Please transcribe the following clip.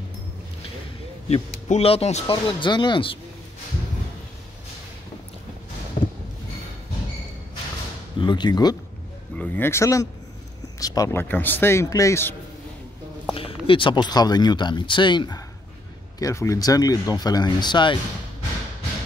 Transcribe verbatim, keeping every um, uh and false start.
You pull out on spark plug, gentlemen. Looking good, looking excellent. Spark plug can stay in place. It's supposed to have the new timing chain. Carefully, gently, don't fall anything inside.